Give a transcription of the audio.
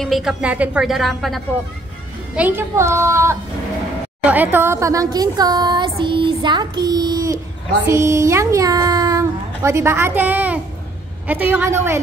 Yung makeup natin for the rampa na po. Thank you po! So, eto, pamangkin ko, si Zaki, si Yang Yang. O, di ba ate? Ito yung ano eh,